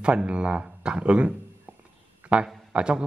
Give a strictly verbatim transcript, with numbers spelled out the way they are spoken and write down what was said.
Phần là cảm ứng. Đây, ở trong cái.